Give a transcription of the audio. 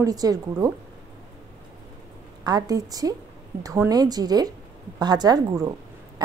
মরিচের গুঁড়ো, আর দিচ্ছি ধনে জিরের ভাজার গুঁড়ো।